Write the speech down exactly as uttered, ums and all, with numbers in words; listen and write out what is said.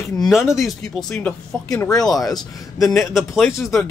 None of these people seem to fucking realize the the places they're